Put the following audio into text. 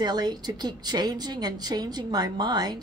Silly to keep changing and changing my mind.